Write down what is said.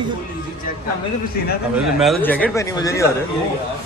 हमें तो पसीना। मैं तो जैकेट पहनी, मुझे नहीं आ रहा।